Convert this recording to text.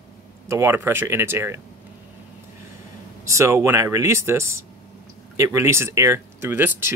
the water pressure in its area. So when I release this, it releases air through this tube.